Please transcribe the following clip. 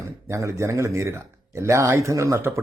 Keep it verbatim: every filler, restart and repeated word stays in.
ഞങ്ങൾ ജനങ്ങൾ നേരിടുക. എല്ലാ ആയുധങ്ങളും നഷ്ടപ്പെട്ടു.